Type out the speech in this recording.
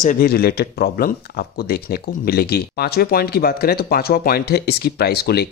से भी related problem आपको देखने को मिलेगी। पांचवें पॉइंट की बात करें तो पांचवा पॉइंट है इसकी प्राइस को लेकर।